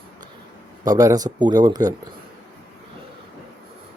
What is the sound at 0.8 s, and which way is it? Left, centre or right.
Speech, centre.